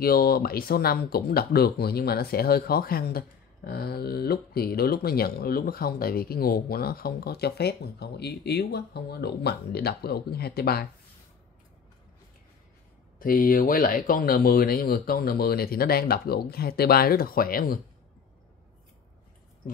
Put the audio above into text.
Vô 765 cũng đọc được rồi, nhưng mà nó sẽ hơi khó khăn thôi. Lúc thì đôi lúc nó nhận, đôi lúc nó không, tại vì cái nguồn của nó không có cho phép, không có yếu quá, không có đủ mạnh để đọc cái ổ cứng 2 TB. Thì quay lại con N10 này mọi người, con N10 này thì nó đang đọc cái ổ cứng 2 TB rất là khỏe mọi người.